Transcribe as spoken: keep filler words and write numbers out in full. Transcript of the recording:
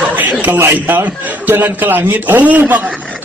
Kebayang jalan ke langit. Oh, mak.